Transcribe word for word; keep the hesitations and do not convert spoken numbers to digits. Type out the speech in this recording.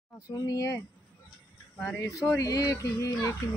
सुनी है मारे सोरी एक ही एक ही।